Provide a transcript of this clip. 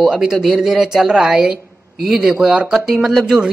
अभी तो धीरे धीरे चल रहा है। ये देखो यार कत्ती मतलब जो।